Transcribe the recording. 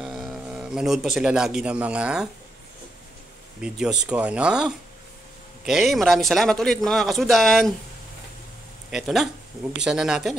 Manood pa sila lagi ng mga videos ko, ano? Okay, maraming salamat ulit mga kasudan. Eto na, umpisa na natin.